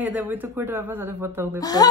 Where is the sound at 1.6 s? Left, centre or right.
Centre.